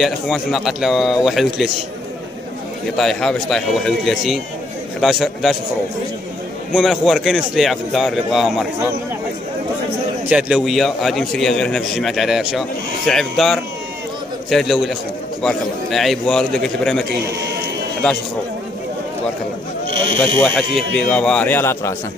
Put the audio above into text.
يا الاخوان ناقة 31 اللي طايحة باش طايحة 31 11 خروف. المهم الاخوان كاين السليعه في الدار اللي بغاها مرحبا. تادلويه هذه مشريه غير هنا في الجمعة العرارشه، السلعة في الدار تادلوي الاخوان تبارك الله، ما عيب والو، دقت البرا ما كاينه. 11 خروف تبارك الله، بات واحد فيه حبيبه باري على طراس.